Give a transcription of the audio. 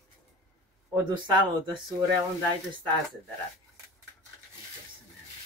Odustala od asure, onda ajde staze da radim. I to se ne.